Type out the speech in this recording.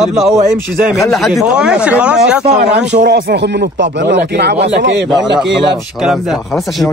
طبله هو يمشي زي ما يمشي خلي حد كده. هو ماشي خلاص يا اسطى، أنا همشي وراه أصلا اخد منه الطبلة. بقول لك إيه، بقول لك إيه، بقول لك إيه، لا مش الكلام ده. خلاص عشان.